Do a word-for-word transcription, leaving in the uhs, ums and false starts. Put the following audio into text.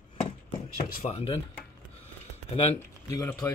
Make sure it's flattened in. And then you're gonna place